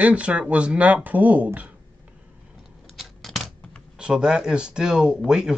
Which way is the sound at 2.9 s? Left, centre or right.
Centre.